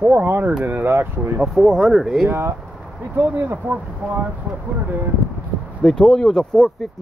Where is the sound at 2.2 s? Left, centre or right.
Right.